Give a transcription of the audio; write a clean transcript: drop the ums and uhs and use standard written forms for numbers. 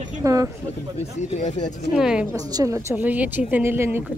हाँ। लेकिन तो ऐसे अच्छी। नहीं बस, चलो चलो, ये चीज़ें नहीं लेनी। कुछ।